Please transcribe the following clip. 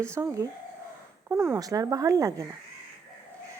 সঙ্গে কোনো মশলার বাহার লাগে না।